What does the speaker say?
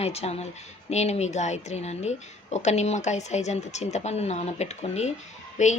My channel. నేను మీ గాయత్రినండి. ఒక నిమ్మకాయ సైజ్ అంత చింతపండు నానబెట్టుకోండి.